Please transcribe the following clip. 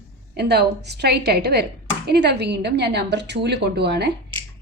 എന്താവും? സ്ട്രൈറ്റ് ആയിട്ട് വരും. ഇനി ഇതാ വീണ്ടും ഞാൻ നമ്പർ 2-ൽ കൊണ്ടുപോവാണേ.